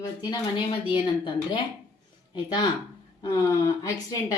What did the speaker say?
ಇವತ್ತಿನ ಮನೆ ಮದ್ದು ಏನಂತಂದರೆ, ಆಯಿತಾ, ಆಕ್ಸಿಡೆಂಟ್.